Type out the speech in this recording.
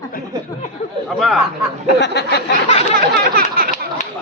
அப்பா.